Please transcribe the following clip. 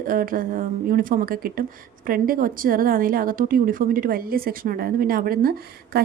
യൂണിഫോമൊക്കെ കിട്ടും. ഫ്രണ്ട് കൊച്ച് ചെറുതാണെങ്കിലും അകത്തോട്ട് യൂണിഫോമിന്റെ ഒരു വലിയ സെക്ഷൻ ഉണ്ടായിരുന്നു. പിന്നെ അവിടുന്ന്.